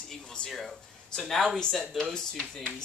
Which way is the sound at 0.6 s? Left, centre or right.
Centre.